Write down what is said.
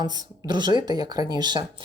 Дружити, як раніше.